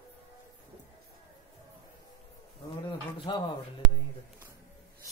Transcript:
Photo साफ आ ले।